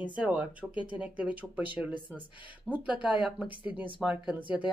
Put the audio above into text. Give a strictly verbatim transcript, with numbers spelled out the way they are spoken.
Zihinsel olarak çok yetenekli ve çok başarılısınız. Mutlaka yapmak istediğiniz markanız ya da